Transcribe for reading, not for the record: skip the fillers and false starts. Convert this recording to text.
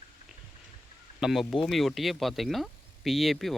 நம்ம பூமி ஒட்டியே பார்த்திங்கன்னா பிஏபி.